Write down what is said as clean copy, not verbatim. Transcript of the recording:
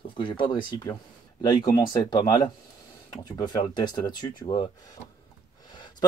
Sauf que j'ai pas de récipient. Là, il commence à être pas mal. Bon, tu peux faire le test là-dessus, tu vois. C'est pas